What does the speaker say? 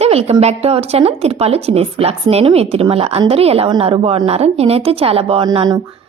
Welcome back to our channel Tirupalu Chinni's vlogs. నేను మీ తిరుమల. అందరూ ఎలా ఉన్నారు? బాగున్నారా? నేనైతే చాలా బాగున్నాను.